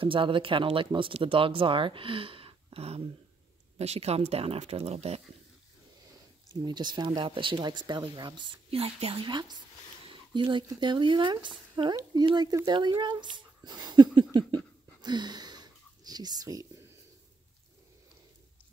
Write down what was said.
Comes out of the kennel like most of the dogs are. But she calms down after a little bit. And we just found out that she likes belly rubs. You like belly rubs? You like the belly rubs? Huh? You like the belly rubs? She's sweet.